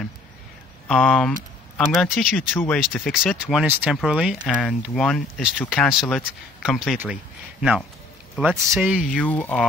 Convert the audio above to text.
I'm going to teach you two ways to fix it. One is temporarily and one is to cancel it completely. Now, let's say you